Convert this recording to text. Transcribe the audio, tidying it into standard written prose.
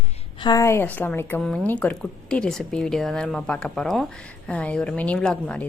Hi, அஸ்ஸலாமு அலைக்கும். இன்றைக்கி ஒரு குட்டி ரெசிபி வீடியோ தான் நம்ம பார்க்க போகிறோம். இது ஒரு மினி விலாக் மாதிரி.